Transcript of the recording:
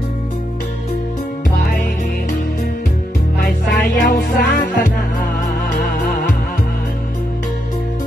May sayaw sa tanan.